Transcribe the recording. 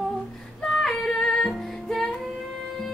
Light of day.